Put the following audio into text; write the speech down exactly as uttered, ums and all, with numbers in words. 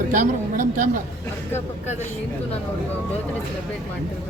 Camera madam, camera. ಅಕ್ಕಪಕ್ಕದಲ್ಲಿ ನಿಂತು ನಾನು ಅವ್ರಿಗೆ ಬರ್ತ್ಡೇ ಸೆಲೆಬ್ರೇಟ್ ಮಾಡ್ತಿರ್ಬೇಕು.